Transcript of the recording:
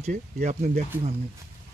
ये आपने बैग क्यों बांधने?